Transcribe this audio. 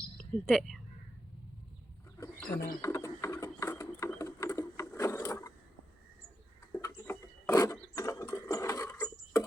అంతే. అంతేనా?